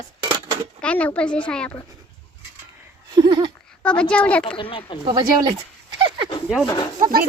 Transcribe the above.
काय नाही, उपाशीच आहे आपण. बाबा जेवल्यात. बाबा जेवलेत. जेवलं. पप्पा.